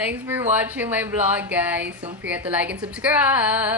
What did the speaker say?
Thanks for watching my vlog, guys. Don't forget to like and subscribe!